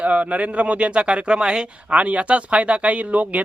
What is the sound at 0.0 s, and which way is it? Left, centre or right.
A man's voice, right.